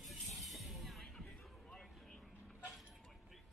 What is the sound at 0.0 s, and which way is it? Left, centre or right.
Music, centre.